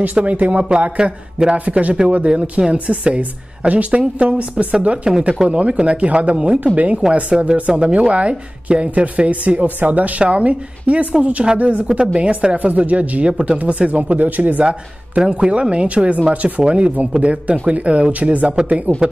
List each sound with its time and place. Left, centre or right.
0.0 s speech: right
5.1 s speech: centre
5.5 s speech: right
13.3 s speech: centre
13.6 s speech: right
14.6 s speech: right